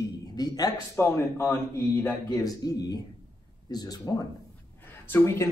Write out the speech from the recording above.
The exponent on e that gives e is just 1. So we can